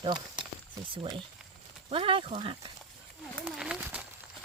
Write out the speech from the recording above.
ดอกสวยๆ ว้ายคอหัก ได้ไหม